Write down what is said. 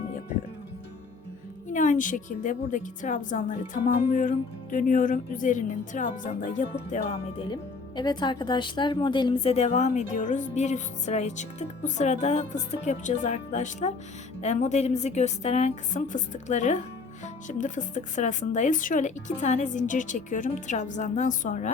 Yapıyorum. Yine aynı şekilde buradaki trabzanları tamamlıyorum. Dönüyorum. Üzerinin trabzanı da yapıp devam edelim. Evet arkadaşlar, modelimize devam ediyoruz. Bir üst sıraya çıktık. Bu sırada fıstık yapacağız arkadaşlar. Modelimizi gösteren kısım fıstıkları. Şimdi fıstık sırasındayız. Şöyle iki tane zincir çekiyorum trabzandan sonra.